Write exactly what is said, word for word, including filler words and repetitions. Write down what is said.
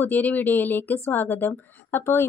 പുതിയൊരു വീഡിയോയിലേക്ക് സ്വാഗതം. അപ്പോൾ.